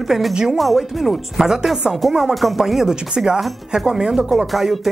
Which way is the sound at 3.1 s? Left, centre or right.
Right.